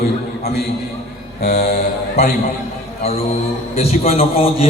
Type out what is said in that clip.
আমি পাৰিম। আৰু বেছিকৈ নকওঁ। যি।